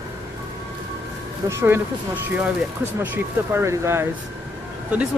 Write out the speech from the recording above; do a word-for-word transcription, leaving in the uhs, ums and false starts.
Just showing the Christmas tree already. Christmas tree put up already, guys. So this one.